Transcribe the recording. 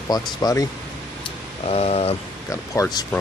Box body. Got parts from